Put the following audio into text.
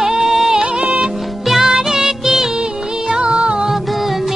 प्यार की आग।